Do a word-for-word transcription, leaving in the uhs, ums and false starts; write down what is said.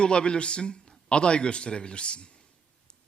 Olabilirsin, aday gösterebilirsin.